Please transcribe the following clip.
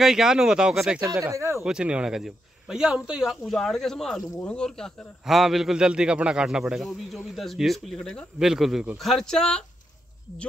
क्या नु बताओ कते चल जाएगा, कुछ नहीं होने का जी। भैया हम तो उजाड़ के इसमें आलू बोएंगे और क्या करें। हाँ बिल्कुल, जल्दी का अपना काटना पड़ेगा, जो भी 10-20 को लिखड़ेगा। बिल्कुल बिल्कुल। खर्चा। जो।